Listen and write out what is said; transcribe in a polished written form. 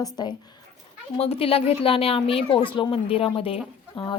असतंय. मग तिला घेतलं आणि आम्ही पोहोचलो मंदिरामध्ये.